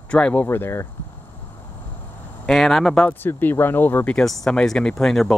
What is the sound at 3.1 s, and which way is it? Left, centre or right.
Speech, left.